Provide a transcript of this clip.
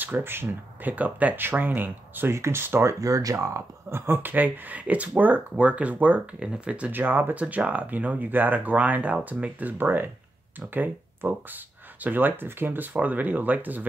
Description. Pick up that training so you can start your job. Okay? It's work. Work is work. And if it's a job, it's a job. You know, you got to grind out to make this bread. Okay, folks? So if you liked, if you came this far in the video, like this video.